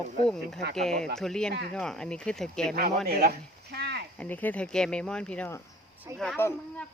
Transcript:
กุ้งเถ้าแก่ทุเรียนพี่น้อง อันนี้คือเถ้าแก่แม่ม่อนเด้อ ใช่ อันนี้คือเถ้าแก่แม่ม่อนพี่น้อง 15 ต้น